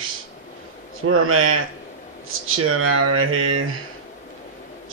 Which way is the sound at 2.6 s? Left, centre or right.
Right.